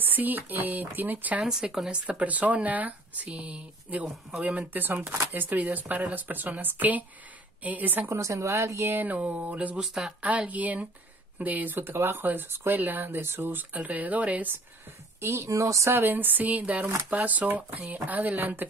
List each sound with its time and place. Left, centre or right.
0.0 s speech: right
1.4 s speech: centre
2.0 s speech: right
3.3 s speech: centre
5.3 s speech: right
8.1 s speech: right
8.9 s speech: right
9.8 s speech: centre
10.2 s speech: right
11.8 s speech: right
15.1 s speech: right
15.9 s speech: right